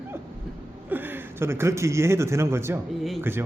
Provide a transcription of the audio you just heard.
저는 그렇게 이해해도 되는 거죠? 예. 그죠?